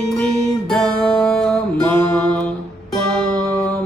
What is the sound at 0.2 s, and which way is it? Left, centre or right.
Music, centre.